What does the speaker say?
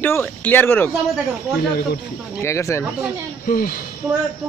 একটু ক্লিয়ার করুক। কে করছেন?